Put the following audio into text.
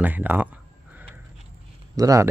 Này đó, rất là.